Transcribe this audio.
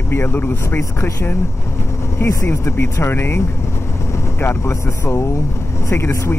Be a little space cushion. He seems to be turning. God bless his soul. Taking his sweet